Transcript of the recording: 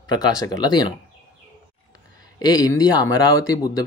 ප්‍රකාශ කරලා තියෙනවා. ඒ ඉන්දියා අමරාවති බුද්ධ.